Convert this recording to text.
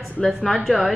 Let's not judge.